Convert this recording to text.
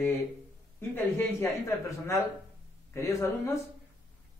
De inteligencia intrapersonal, queridos alumnos.